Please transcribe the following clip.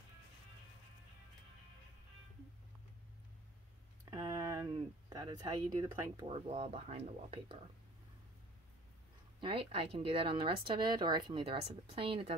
And that is how you do the plankboard wall behind the wallpaper. All right, I can do that on the rest of it, or I can leave the rest of it plain. It